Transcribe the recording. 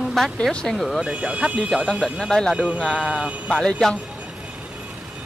Bác kéo xe ngựa để chở khách đi chợ Tân Định. Đây là đường Bà Lê Chân.